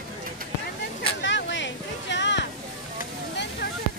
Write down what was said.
And then turn that way. Good job. And then turn.